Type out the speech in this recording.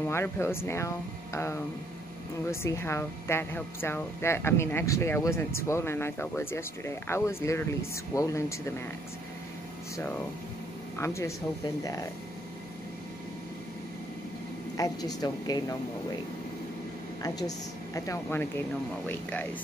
Water pills now. We'll see how that helps out. That, I mean, actually, I wasn't swollen like I was yesterday. I was literally swollen to the max. So I'm just hoping that I just don't gain no more weight. I don't want to gain no more weight, guys.